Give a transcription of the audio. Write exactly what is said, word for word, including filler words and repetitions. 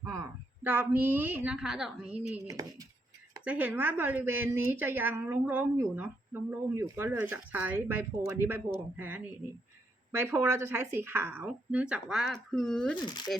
อ๋อดอกนี้นะคะ ดอกนี้นี่นี่นี่ จะเห็นว่าบริเวณนี้จะยังโล่งๆอยู่เนาะโล่งๆอยู่ก็เลยจะใช้ใบโพธิ์อันนี้ใบโพธิ์ของแท้นี่นี่ ใบโพธิ์เราจะใช้สีขาว เนื่องจากว่าพื้นเป็น